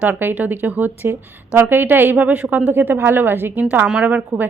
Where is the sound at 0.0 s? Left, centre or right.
Right.